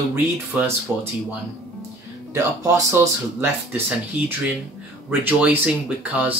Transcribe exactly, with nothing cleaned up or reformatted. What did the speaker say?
Read verse forty-one. The apostles left the Sanhedrin, rejoicing because